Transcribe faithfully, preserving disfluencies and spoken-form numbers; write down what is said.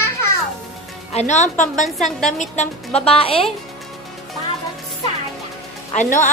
Ano ang pambansang damit ng babae? Babagsaya. Ano